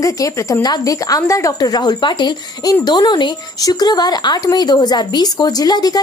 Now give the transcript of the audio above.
के प्रथम नागरिक आमदार डॉक्टर राहुल पाटिल, इन दोनों ने शुक्रवार 8 मई 2020 को जिलाधिकारी।